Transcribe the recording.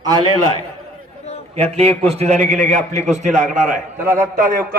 आलेला आहे. यातली एक कुस्ती झाली गेली की आपली कुस्ती लागणार आहे. चला दत्ता देवकर.